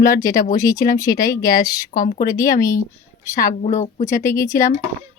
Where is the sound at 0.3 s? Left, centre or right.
Left.